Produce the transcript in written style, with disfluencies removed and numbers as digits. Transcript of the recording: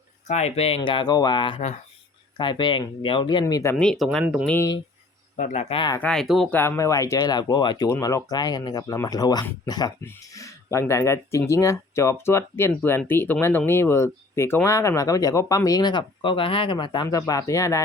ขายแพงก็ว่านะ ขายแพง เดี๋ยวเหรียญมีตำหนิตรงนั้นตรงนี้ ลดราคา ขายถูกก็ไม่ไว้ใจแล้ว กลัวว่าโจรมาล็อกขายกันนะครับ ระมัดระวังนะครับ บางท่านก็จริงๆ นะ ชอบสวดเหรียญเพื่อนติตรงนั้นตรงนี้ เวอร์ แต่ก็ว่ากันมา ก็ไม่ใช่เขาปั๊มเองนะครับ เขาก็หากันมาตามสภาพที่หาได้